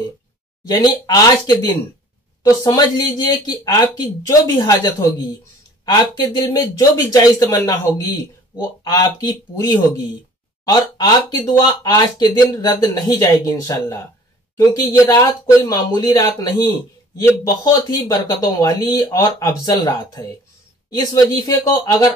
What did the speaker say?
यानी आज के दिन, तो समझ लीजिए कि आपकी जो भी हाजत होगी, आपके दिल में जो भी जायज तमन्ना होगी, वो आपकी पूरी होगी और आपकी दुआ आज के दिन रद्द नहीं जाएगी इंशाअल्लाह। क्योंकि ये रात कोई मामूली रात नहीं, ये बहुत ही बरकतों वाली और अफजल रात है। इस वजीफे को अगर